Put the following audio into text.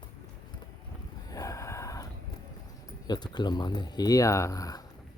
이야, 요트클럽 맞네. 이야.